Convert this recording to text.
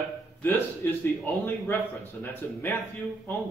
This is the only reference, and that's in Matthew only.